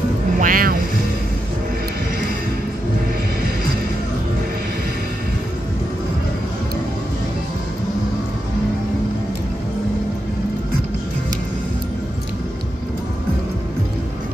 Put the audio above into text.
Wow.